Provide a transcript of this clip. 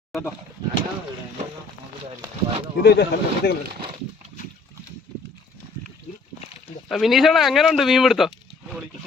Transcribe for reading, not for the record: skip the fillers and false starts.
വിനീഷാണ്, അങ്ങനെ ഉണ്ട് മീൻ പിടുത്തം.